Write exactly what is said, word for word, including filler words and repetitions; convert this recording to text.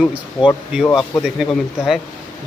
Spot डिओ आपको देखने को मिलता है।